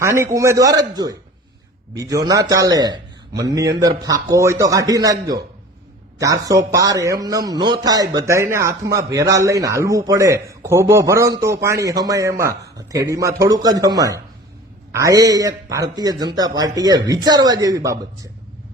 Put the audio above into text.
સ્થાનિક ઉમેદવાર જ જોઈ, બીજો ના ચાલે. મનની અંદર ફાકો હોય તો કાઢી નાખજો. 400 પાર એમનેમ નો થાય, બધાયને હાથમાં ભેરા લઈને હાલવું પડે. ખોબો ભરો ને તો પાણી હમાય, એમાં હથેળીમાં થોડુંક જ હમાય. આ એ એક ભારતીય જનતા પાર્ટીએ વિચારવા જેવી બાબત છે.